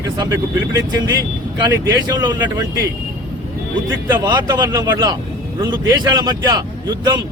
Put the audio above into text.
సమ్మెకు పిలుపునిచ్చింది. కానీ దేశంలో ఉన్నటువంటి ఉద్రిక్త వాతావరణం వల్ల రెండు దేశాల మధ్య యుద్ధం.